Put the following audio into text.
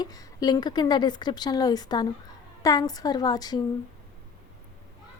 Link కింద డిస్క్రిప్షన్లో ఇస్తాను. Thanks for watching.